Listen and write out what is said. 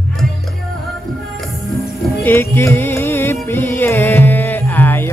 Iki piye? Ayo.